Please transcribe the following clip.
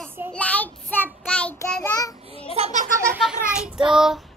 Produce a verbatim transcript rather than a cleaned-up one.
Like subscribe करो। तो।